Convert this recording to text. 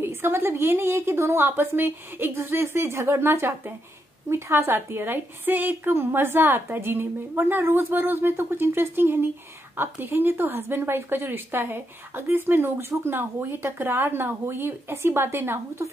इसका मतलब ये नहीं है कि दोनों आपस में एक दूसरे से झगड़ना चाहते हैं, मिठास आती है, राइट? इससे एक मजा आता है जीने में, वरना रोज बरोज में तो कुछ इंटरेस्टिंग है नहीं। आप देखेंगे तो हस्बैंड वाइफ का जो रिश्ता है, अगर इसमें नोकझोंक ना हो, ये टकरार ना हो, ये ऐसी बातें ना हो, तो।